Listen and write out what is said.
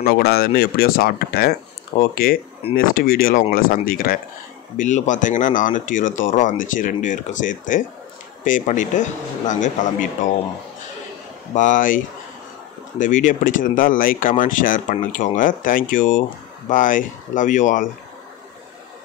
பண்ணக்கூடாதுன்னு எப்படியோ சாப்பிட்டுட்டேன். ஓகே, நெக்ஸ்ட் வீடியோவில் உங்களை சந்திக்கிறேன். பில்லு பார்த்தீங்கன்னா 421 ரூபா வந்துச்சு ரெண்டு பேருக்கும் சேர்த்து. பே பண்ணிவிட்டு நாங்கள் கிளம்பிட்டோம். பாய். இந்த வீடியோ பிடிச்சிருந்தால் like, comment, share பண்ணிக்கோங்க. Thank you, bye, love you all.